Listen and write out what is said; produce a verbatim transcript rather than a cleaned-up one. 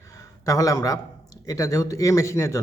তাহলে আমরা এটা যেহেতু এ মেশিনের জন্য।